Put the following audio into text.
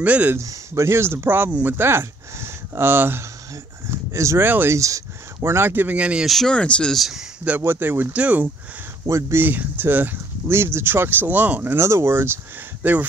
Permitted, but here's the problem with that. Israelis were not giving any assurances that what they would do would be to leave the trucks alone. In other words, they were